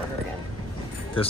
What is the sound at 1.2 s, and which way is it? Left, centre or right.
Speech, centre.